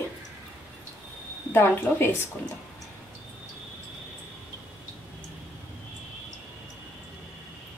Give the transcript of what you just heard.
దాంట్లో వేసుకుందాం.